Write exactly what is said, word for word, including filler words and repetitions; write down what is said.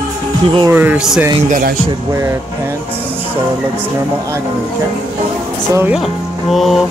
People were saying that I should wear pants so it looks normal. I don't really care. So yeah, we'll.